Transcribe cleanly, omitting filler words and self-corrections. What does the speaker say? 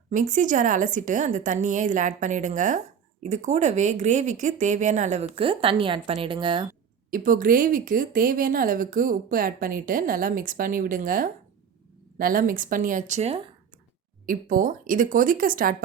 Mixie ஜாரை அலசிட்டு அந்த தண்ணியை இதில் ஆட் பண்ணிவிடுங்க. இது கூடவே கிரேவிக்கு தேவையான அளவுக்கு தண்ணி ஆட் பண்ணிவிடுங்க. இப்போது கிரேவிக்கு தேவையான அளவுக்கு உப்பு ஆட் பண்ணிவிட்டு நல்லா மிக்ஸ் பண்ணி விடுங்க. நல்லா மிக்ஸ் பண்ணியாச்சு. இப்போது இது கொதிக்க ஸ்டார்ட்.